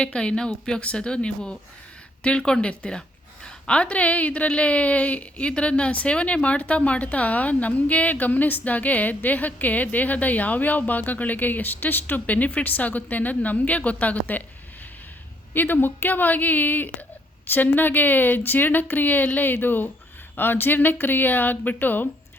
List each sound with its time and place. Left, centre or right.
0.0 s a woman's voice: centre
15.5 s speech: left